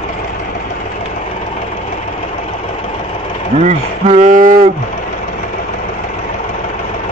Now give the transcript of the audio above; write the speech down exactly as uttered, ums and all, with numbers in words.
Dostum.